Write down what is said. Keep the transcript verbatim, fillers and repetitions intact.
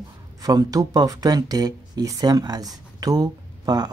From two power of twenty is same as two power.